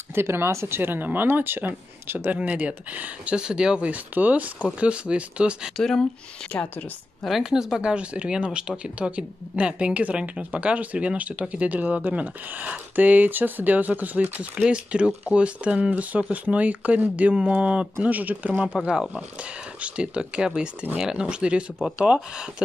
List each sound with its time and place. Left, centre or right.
0.1 s speech: right
2.3 s speech: centre
5.8 s speech: centre
7.2 s speech: centre
18.8 s speech: centre